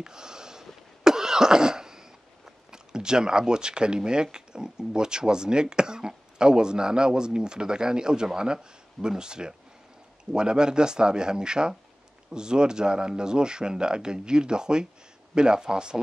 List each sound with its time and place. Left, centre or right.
0.0 s cough: centre
2.7 s speech: centre